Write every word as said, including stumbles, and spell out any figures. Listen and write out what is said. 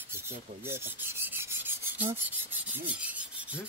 Hả?